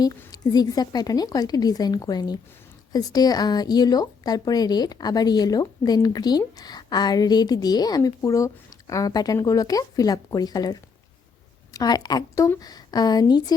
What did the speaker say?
Zigzag প্যাটার্নে কয়েকটি design করে নিই। ফার্স্টে ইয়েলো, তারপরে রেড, আবার ইয়েলো, দেন গ্রিন আর রেড দিয়ে আমি পুরো প্যাটার্নগুলোকে ফিল আপ করি কালার। আর একদম নিচে।